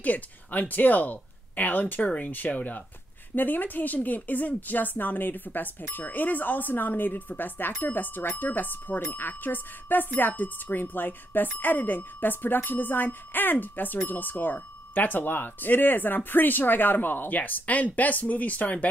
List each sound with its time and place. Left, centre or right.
0.0 s a woman's voice: left